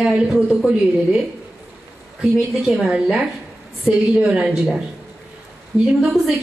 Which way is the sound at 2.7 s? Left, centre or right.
Centre.